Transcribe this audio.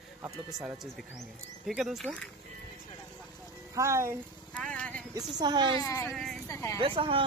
आप लोग को सारा चीज़ दिखाएंगे, ठीक है दोस्तों। हाय। हाय। इस हाय।